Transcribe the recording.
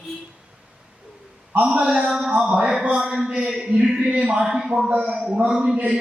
അന്നെല്ലാം ആ ഭയപ്പാടിന്റെ ഇരുട്ടിനെ മാറ്റിക്കൊണ്ട് ഉണർവിന്റെയും.